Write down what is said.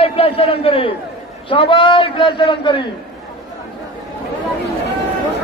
Flash on করি, সবাই flash on করি।